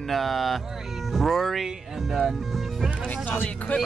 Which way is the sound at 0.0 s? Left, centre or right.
Centre.